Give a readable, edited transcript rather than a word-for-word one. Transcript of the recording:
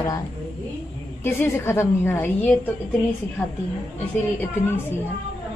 रहा है, किसी से ख़त्म नहीं हो रहा। ये तो इतनी सी खाती है, इसीलिए इतनी सी है।